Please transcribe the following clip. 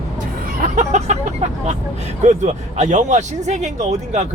그것도 아 영화 신세계인가 어딘가.